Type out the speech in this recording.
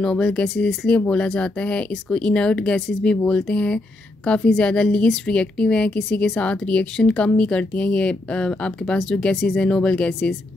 Noble gases इसलिए बोला जाता है, इसको इनर्ट गैसेस भी बोलते हैं। काफ़ी ज़्यादा लीस्ट रिएक्टिव हैं, किसी के साथ रिएक्शन कम ही करती हैं ये आपके पास जो गैसेस हैं नोबल गैसेस।